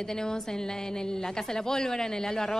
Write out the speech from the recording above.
Tenemos en la Casa de la Pólvora, en el Alba.